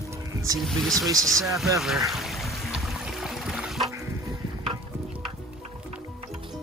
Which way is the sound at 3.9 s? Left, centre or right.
Centre.